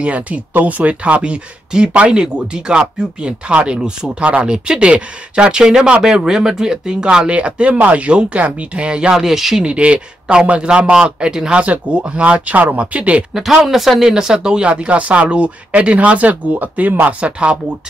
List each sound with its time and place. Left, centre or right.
0.0 s speech: right; by 9.7 s centre
9.7 s speech: right
11.6 s speech: right
13.3 s speech: centre
14.7 s speech: right
17.0 s speech: right